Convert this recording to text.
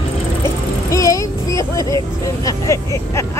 He ain't feeling it tonight.